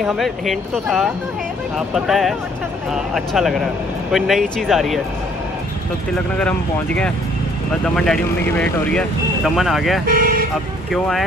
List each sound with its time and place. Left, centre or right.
0.0 s speech: centre
6.3 s speech: centre
10.0 s speech: right
10.9 s speech: centre